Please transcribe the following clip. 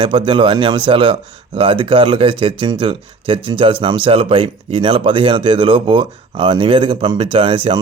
నేపథ్యంలో అన్ని అంశాల అధికారులపై చర్చించాల్సిన అంశాలపై ఈ నెల 15వ తేదీలోపు నివేదిక పంపించాలనేసి.